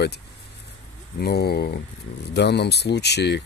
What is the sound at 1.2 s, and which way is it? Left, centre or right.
Speech, left.